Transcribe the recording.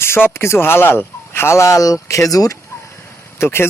সব কিছু হালাল, হালাল খেজুর। তো খেজুর।